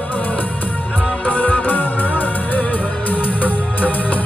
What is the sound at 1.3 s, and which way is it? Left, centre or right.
Music, left.